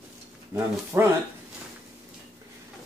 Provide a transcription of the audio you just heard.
Now on the front,